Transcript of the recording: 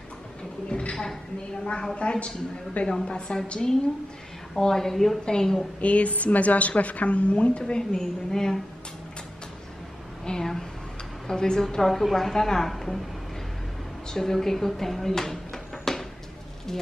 Porque ele tá meio amarrotadinho. Eu vou pegar um passadinho. Olha, eu tenho esse, mas eu acho que vai ficar muito vermelho, né? É, talvez eu troque o guardanapo. Deixa eu ver o que que eu tenho ali. E